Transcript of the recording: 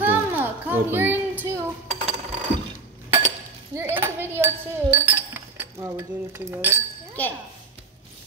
Come, you're in too. You're in the video too. Oh, we're doing it together? Okay.